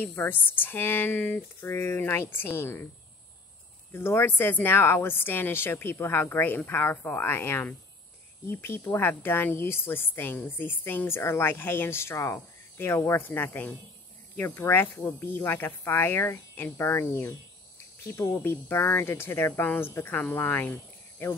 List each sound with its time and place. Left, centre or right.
0.1 s speech: left
1.6 s speech: left
3.9 s speech: left
14.4 s speech: left
19.6 s speech: left